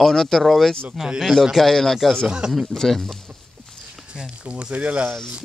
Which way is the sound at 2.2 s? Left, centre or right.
Centre.